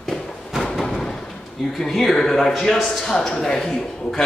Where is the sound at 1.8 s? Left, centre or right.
Centre.